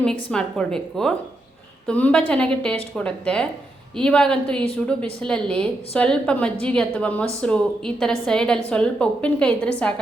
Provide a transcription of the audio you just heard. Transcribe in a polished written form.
Mix ಮಾಡ್ಕೊಳ್ಬೇಕು. ತುಂಬ ಚೆನ್ನಾಗಿ ಟೇಸ್ಟ್ ಕೊಡುತ್ತೆ. ಇವಾಗಂತೂ ಈ ಸುಡು ಬಿಸಿಲಲ್ಲಿ ಸ್ವಲ್ಪ ಮಜ್ಜಿಗೆ ಅಥವಾ ಮೊಸರು ಈ ಥರ ಸೈಡಲ್ಲಿ ಸ್ವಲ್ಪ ಉಪ್ಪಿನಕಾಯಿ ಇದ್ದರೆ ಸಾಕು.